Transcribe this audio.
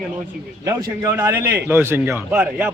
लवशिंगेहून आलेले. लवशिंग्याहून. बर, या.